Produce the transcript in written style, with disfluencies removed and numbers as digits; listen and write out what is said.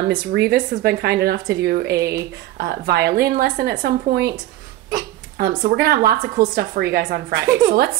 Miss Reavis has been kind enough to do a violin lesson at some point. So we're gonna have lots of cool stuff for you guys on Friday. So let's